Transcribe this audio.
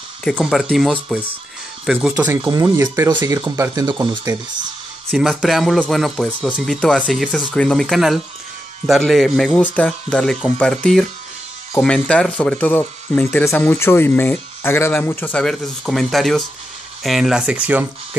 Que compartimos pues gustos en común y espero seguir compartiendo con ustedes. Sin más preámbulos, bueno, pues los invito a seguirse suscribiendo a mi canal, darle me gusta, darle compartir, comentar, sobre todo me interesa mucho y me agrada mucho saber de sus comentarios en la sección que